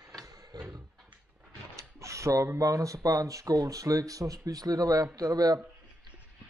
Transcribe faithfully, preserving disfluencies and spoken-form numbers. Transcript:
Så vi mangler så bare en skål slik, så spis lidt af hver. Det er der hver.